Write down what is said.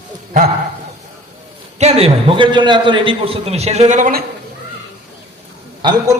হ্যাঁ, কেন রে ভাই, ভোগের জন্য এত রেডি করছো তুমি, শেষ হয়ে গেল মানে? আমি।